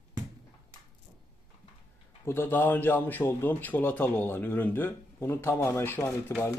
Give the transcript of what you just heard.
Bu da daha önce almış olduğum çikolatalı olan üründü. Bunu tamamen şu an itibariyle